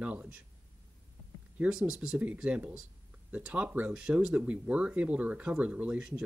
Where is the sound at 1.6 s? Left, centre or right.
Centre.